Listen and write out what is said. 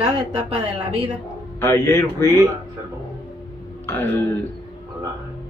Cada etapa de la vida. Ayer fui al